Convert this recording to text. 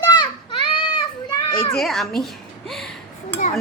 এই যে আমি।